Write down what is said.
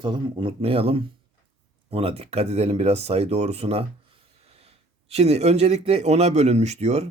Unutmayalım. Ona dikkat edelim biraz sayı doğrusuna. Şimdi öncelikle 10'a bölünmüş diyor.